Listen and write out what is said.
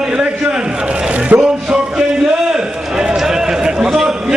Election, don't shortchange us. Because